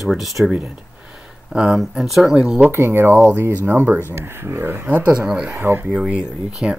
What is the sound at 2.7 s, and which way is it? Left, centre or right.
Speech, right.